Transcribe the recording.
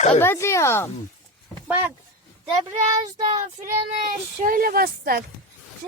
Baba diyorum. Bak debriyajda frene şöyle bassak.